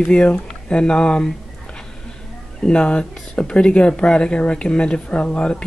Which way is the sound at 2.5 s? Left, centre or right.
Centre.